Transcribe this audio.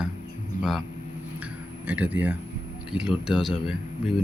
বা এটা দিয়া কি লোড দেওয়া যাবে, বিভিন্ন।